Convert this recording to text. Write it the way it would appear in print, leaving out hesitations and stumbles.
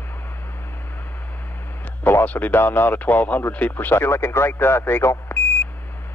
Velocity down now to 1,200 feet per second. You're looking great to us, Eagle.